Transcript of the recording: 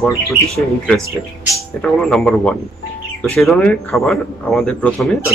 প্রতি সে ইন্টারেস্টেড, এটা হলো নাম্বার 1। তো সেই ধরনের খাবার আমাদের প্রথমে।